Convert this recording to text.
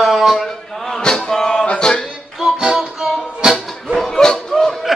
I say, cuckoo, cuckoo.